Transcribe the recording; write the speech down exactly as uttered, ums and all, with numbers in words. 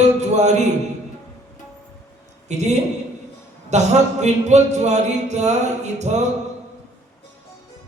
ज्वारी किती? दहा क्विंटल ज्वारीचा इथं.